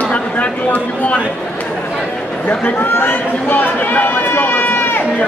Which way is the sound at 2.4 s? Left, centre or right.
Left.